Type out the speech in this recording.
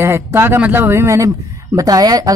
है। का मतलब अभी मैंने बताया।